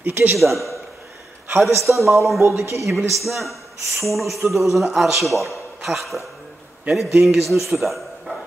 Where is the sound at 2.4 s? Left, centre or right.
Right.